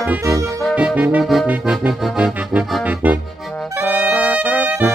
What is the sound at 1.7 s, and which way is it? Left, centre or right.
Accordion, centre.